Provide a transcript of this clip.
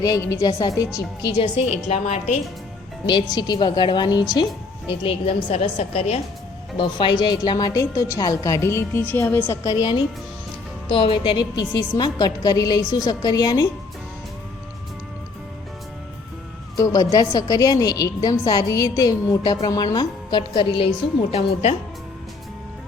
એકબીજા સાથે ચીપકી જશે એટલા માટે બે જ સીટી વગાડવાની છે, એટલે એકદમ સરસ સક્કરિયા બફાઈ જાય એટલા માટે. તો છાલ કાઢી લીધી છે હવે સક્કરિયાની. તો હવે તેને પીસીસમાં કટ કરી લઈશું સક્કરિયાને. તો બધા જ સક્કરિયાને એકદમ સારી રીતે મોટા પ્રમાણમાં કટ કરી લઈશું, મોટા મોટા.